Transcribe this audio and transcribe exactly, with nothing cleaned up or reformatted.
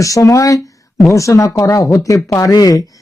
সময় ঘোষণা করা হতে পারে।